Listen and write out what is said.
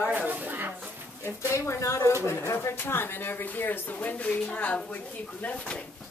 Are open. If they were not open over time and over years, the wind we have would keep lifting.